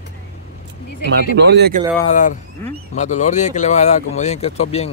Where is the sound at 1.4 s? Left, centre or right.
Right.